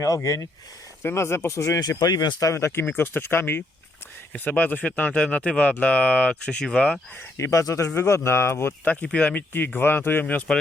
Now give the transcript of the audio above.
Ogień. Tym razem posłużyłem się paliwem stałym, takimi kosteczkami. Jest to bardzo świetna alternatywa dla krzesiwa i bardzo też wygodna, bo takie piramidki gwarantują mi odpalenie.